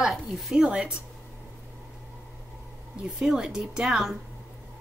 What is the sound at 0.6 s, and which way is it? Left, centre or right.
Speech, centre.